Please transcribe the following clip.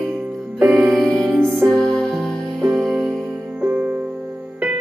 Beat inside.